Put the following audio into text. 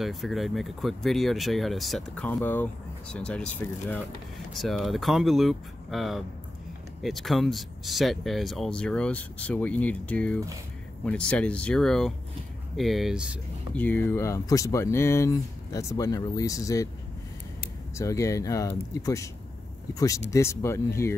I figured I'd make a quick video to show you how to set the combo, since I just figured it out. So the Combiloop, it comes set as all zeros. So what you need to do when it's set as zero is you push the button in. That's the button that releases it. So again, you push this button here.